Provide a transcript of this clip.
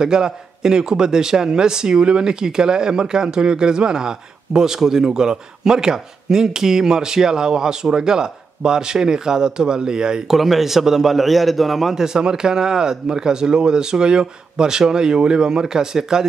Suurtagala inay ku badashaan Messi iyo weliba ninkii kale ee markaa Antoine Griezmann ahaa booskooda inuu galo. Marka ninkii Martial ahaa waxaa suuragala Baarsho inay qaadato baa leeyahay. Kulamo xiise badan baa la ciyaari doonaa maanta, isla markaana aad markaasi loo wada sugayo Barcelona iyo weliba markaasi.